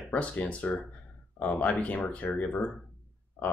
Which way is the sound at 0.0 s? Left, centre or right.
Left.